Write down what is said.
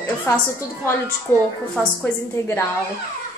Eu faço tudo com óleo de coco, eu faço coisa integral.